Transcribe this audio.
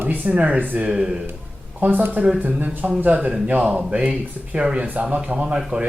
Listeners, 콘서트를 듣는 청자들은요, may experience, 아마 경험할 거래요.